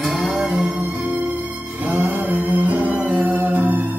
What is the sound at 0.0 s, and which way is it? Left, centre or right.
Cattle, centre.